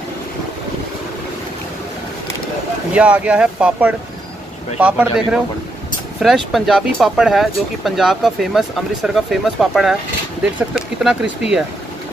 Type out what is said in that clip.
यह आ गया है पापड़। पापड़ देख रहे हो, फ्रेश पंजाबी पापड़ है जो कि पंजाब का फेमस, अमृतसर का फेमस पापड़ है। देख सकते हो कितना क्रिस्पी है।